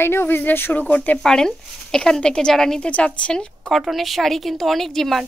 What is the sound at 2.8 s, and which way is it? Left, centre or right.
Speech, left.